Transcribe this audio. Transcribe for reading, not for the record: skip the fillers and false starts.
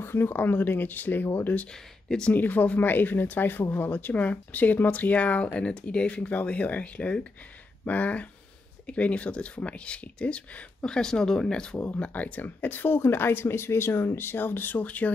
Genoeg andere dingetjes liggen hoor. Dus dit is in ieder geval voor mij even een twijfelgevalletje. Maar op zich het materiaal en het idee vind ik wel weer heel erg leuk. Maar ik weet niet of dat dit voor mij geschikt is. We gaan snel door naar het volgende item. Het volgende item is weer zo'nzelfde soort jurk.